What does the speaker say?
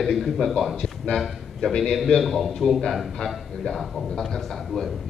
ดึงขึ้นมาก่อนนะจะไปเน้นเรื่องของช่วงการพักยาวๆของทักษะด้วย